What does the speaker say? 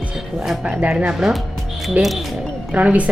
તો આ દાળના આપણો 2-3 વિસલ.